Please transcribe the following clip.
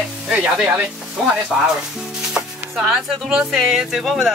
哎，要得要得，中下的蒜了。蒜菜多了噻，嘴巴味道。